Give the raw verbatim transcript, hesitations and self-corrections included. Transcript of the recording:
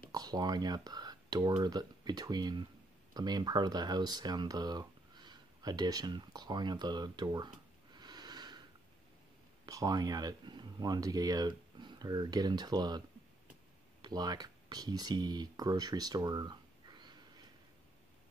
Clawing at the door that between the main part of the house and the addition, clawing at the door, pawing at it, wanted to get out or get into the black P C grocery store.